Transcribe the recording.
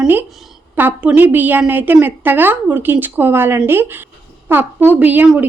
పప్పుని బియ్యాన్ని అయితే మెత్తగా ఉడికించుకోవాలండి. పప్పు బియ్యం.